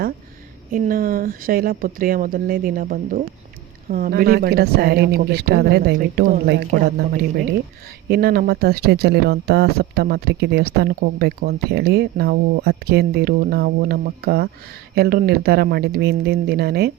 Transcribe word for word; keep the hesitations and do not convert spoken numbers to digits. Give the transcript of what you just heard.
ಇನ್ನು ಶೈಲಪುತ್ರಿಯ ಮೊದಲನೇ ದಿನ ಬಂದು ಬಿಳಿ ಬಣ್ಣದ ಸ್ಯಾರಿ ನಿಮ್ಗೆ ಇಷ್ಟ ಆದರೆ ದಯವಿಟ್ಟು ಒಂದು ಲೈಕ್ ಕೊಡೋದನ್ನ ಮರಿಬೇಡಿ. ಇನ್ನು ನಮ್ಮ ಸ್ಟೇಜಲ್ಲಿರುವಂಥ ಸಪ್ತಮಾತೃಕೆ ದೇವಸ್ಥಾನಕ್ಕೆ ಹೋಗಬೇಕು ಅಂತ ಹೇಳಿ ನಾವು ಅತ್ತಿಗೆಂದಿರು, ನಾವು, ನಮ್ಮಕ್ಕ ಎಲ್ಲರೂ ನಿರ್ಧಾರ ಮಾಡಿದ್ವಿ ಹಿಂದಿನ ದಿನವೇ.